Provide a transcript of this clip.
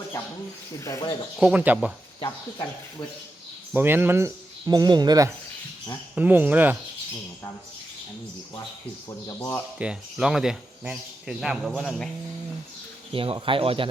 จับมันเป็นไปบ่ได้ดอก โคกมันจับบ่ จับคือกันเบิด บ่แม่นมันมุ่งๆได้แหละ ฮะ มันมุ่งได้ล่ะ นี่ตามอันนี้ดีกว่าถือฝนกับบ่ เตี๋ยลองเลยเตี๋ย แม่นถือน้ำกับบ่นั่นไหม เอียงก็ขายออจัน